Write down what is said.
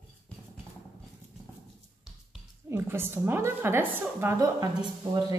In questo modo adesso vado a disporre.